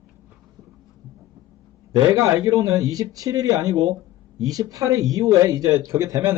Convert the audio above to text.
내가 알기로는 27일이 아니고 28일 이후에 이제 그게 되면.